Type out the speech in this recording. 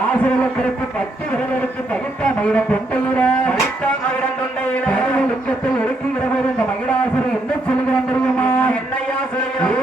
ஆசிரியர்களுக்கு 10 விரல் எடுத்து பகிர்த்தா மயிரம் தொண்டையில லிங்கத்தை எடுக்குகிற போது இந்த மகிடாசுரன் என்ன சொல்லுகிறான் தெரியுமா? என்னையா சொல்கிறான்?